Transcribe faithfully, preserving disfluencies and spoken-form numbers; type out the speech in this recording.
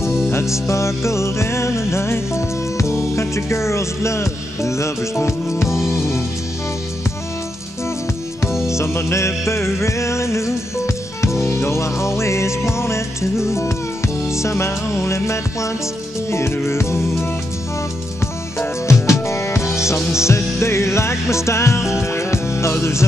That sparkled in the night. Country girls love lover's moon. Some I never really knew, though I always wanted to. Some I only met once in a room. Some said they liked my style, others.